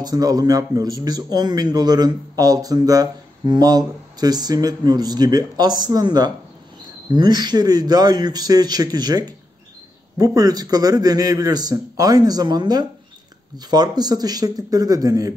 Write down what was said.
Altında alım yapmıyoruz. Biz 10 bin doların altında mal teslim etmiyoruz gibi aslında müşteriyi daha yükseğe çekecek bu politikaları deneyebilirsin. Aynı zamanda farklı satış teknikleri de deneyebilirsin.